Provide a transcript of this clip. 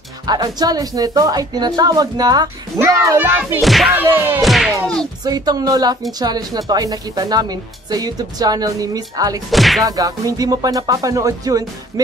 At ang challenge na ito ay tinatawag na No Laughing Challenge! So itong No Laughing Challenge na to ay nakita namin sa YouTube channel ni Miss Alex Gonzaga. Kung hindi mo pa napapanood yun,